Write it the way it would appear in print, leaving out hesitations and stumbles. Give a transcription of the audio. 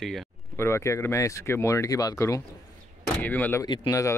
है। और बाकी अगर मैं इसके बोनेट की बात करूँ, ये भी मतलब इतना ज़्यादा।